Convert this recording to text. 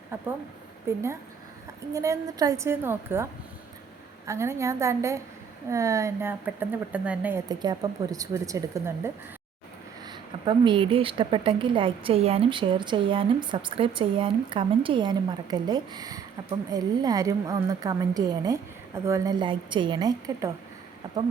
അപ്പം പിന്നെ ഇങ്ങനെ ഒന്ന് ട്രൈ ചെയ്ത് നോക്കുക. അങ്ങനെ ഞാൻ താണ്ടെ എന്നാ പെട്ടെന്ന് പെട്ടെന്ന് തന്നെ ഏത്തയ്ക്കാപ്പം പൊരിച്ച് പൊരിച്ചെടുക്കുന്നുണ്ട്. അപ്പം വീഡിയോ ഇഷ്ടപ്പെട്ടെങ്കിൽ ലൈക്ക് ചെയ്യാനും ഷെയർ ചെയ്യാനും സബ്സ്ക്രൈബ് ചെയ്യാനും കമൻറ്റ് ചെയ്യാനും മറക്കല്ലേ. അപ്പം എല്ലാവരും ഒന്ന് കമൻറ്റ് ചെയ്യണേ, അതുപോലെ തന്നെ ലൈക്ക് ചെയ്യണേ കേട്ടോ. അപ്പം.